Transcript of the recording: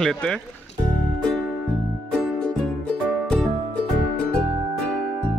लेते हैं।